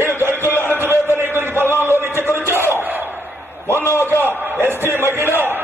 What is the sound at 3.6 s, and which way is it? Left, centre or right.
Speech, left.